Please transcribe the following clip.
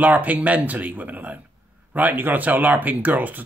LARPing men to leave women alone, right? And you've got to tell LARPing girls to